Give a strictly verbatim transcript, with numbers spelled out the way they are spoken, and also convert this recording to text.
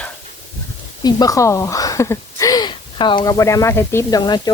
ปิ้งปลาขอ เขากับบ่ได้มาใส่ติ๊บดอกเนาะ.